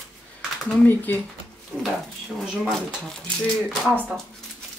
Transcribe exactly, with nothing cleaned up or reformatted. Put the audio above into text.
Nu Mickey. Da, și o jumătate de ceapă. Și asta.